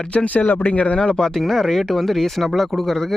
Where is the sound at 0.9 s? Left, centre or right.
Centre.